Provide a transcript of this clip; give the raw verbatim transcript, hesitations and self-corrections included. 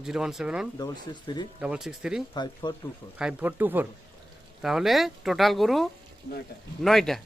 Zero one seven one double six three double six three five four two four. Five four two four. তাহলে total গরু নয়টা। নয়টা।